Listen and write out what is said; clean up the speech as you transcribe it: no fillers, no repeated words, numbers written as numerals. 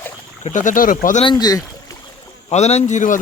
கிட்டத்தட்ட ஒரு 15 20.